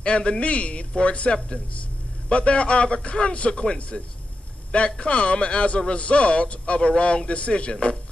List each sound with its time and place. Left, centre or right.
0.0 s a man's voice: left
5.0 s a man's voice: left